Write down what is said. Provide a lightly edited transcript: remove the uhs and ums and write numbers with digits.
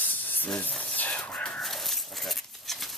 Whatever. Okay.